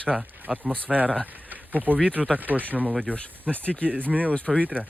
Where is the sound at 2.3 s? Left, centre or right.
Right.